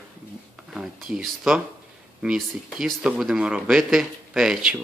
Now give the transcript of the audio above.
Тісто, місить тісто, будемо робити печиво.